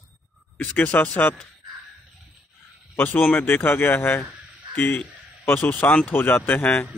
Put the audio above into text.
इसके साथ साथ पशुओं में देखा गया है कि पशु शांत हो जाते हैं।